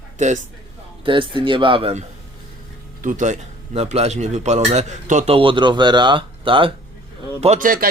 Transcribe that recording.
Testy niebawem. Tutaj na plazmie wypalone. Toto od rowera, tak? Poczekaj.